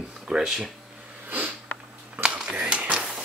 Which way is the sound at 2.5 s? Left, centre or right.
Right.